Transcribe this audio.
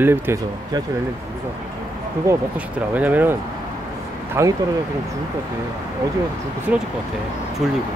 엘리베이터에서, 지하철 엘리베이터. 그래서 그거 먹고 싶더라. 왜냐면은 당이 떨어져서 좀 죽을 것 같아. 어지러워서 죽고 쓰러질 것 같아. 졸리고.